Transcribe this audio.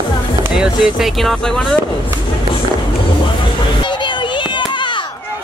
And you'll see it taking off like one of those.